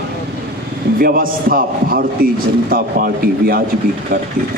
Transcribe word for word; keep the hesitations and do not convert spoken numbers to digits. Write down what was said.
વ્યવસ્થા ભારતીય જનતા પાર્ટી વ્યાજબી કરતી નથી.